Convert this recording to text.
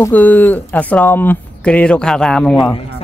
គឺអាស្រមគិរីរុក្ខារាមហ្នឹងបង។